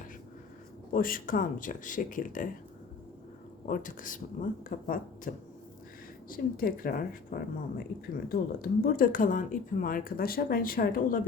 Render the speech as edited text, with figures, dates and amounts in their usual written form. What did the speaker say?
Boş kalmayacak şekilde orta kısmımı kapattım. Şimdi tekrar parmağıma ipimi doladım. Burada kalan ipimi arkadaşlar ben içeride olabilir.